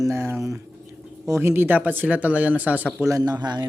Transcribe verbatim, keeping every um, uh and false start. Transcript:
Ng o hindi dapat sila talaga nasasapulan ng hangin.